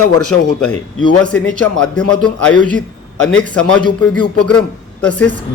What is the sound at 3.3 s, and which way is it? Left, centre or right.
A man's voice, centre.